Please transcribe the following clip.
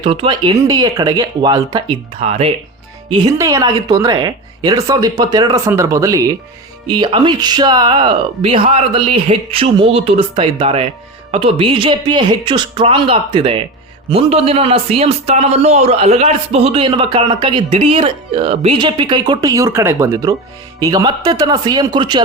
ನೇತೃತ್ವ NDA ಕಡೆಗೆ ವಾಲ್ತಾ ಇದ್ದಾರೆ. ಈ ಹಿಂದೆ ಏನಾಗಿತ್ತು ಅಂದರೆ, 2022ರ ಸಂದರ್ಭದಲ್ಲಿ ಈ ಅಮಿತ್ ಶಾ ಬಿಹಾರದಲ್ಲಿ ಹೆಚ್ಚು ಮೂಗು ತೂರಿಸ್ತಾ ಇದ್ದಾರೆ ಅಥವಾ ಬಿಜೆಪಿಯೇ ಹೆಚ್ಚು ಸ್ಟ್ರಾಂಗ್ ಆಗ್ತಿದೆ, ಮುಂದೊಂದಿನ ನನ್ನ ಸಿಎಂ ಸ್ಥಾನವನ್ನು ಅವರು ಅಲುಗಾಡಿಸಬಹುದು ಎನ್ನುವ ಕಾರಣಕ್ಕಾಗಿ ದಿಢೀರ್ ಬಿಜೆಪಿ ಕೈಕೊಟ್ಟು ಇವ್ರ ಕಡೆಗೆ ಬಂದಿದ್ರು. ಈಗ ಮತ್ತೆ ತನ್ನ ಸಿಎಂ ಕುರ್ಚಿ.